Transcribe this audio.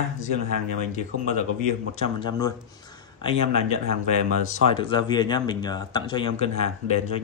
Riêng hàng nhà mình thì không bao giờ có via, 100% luôn. Anh em nào nhận hàng về mà soi được ra via nhá, mình tặng cho anh em cân hàng, đền cho anh.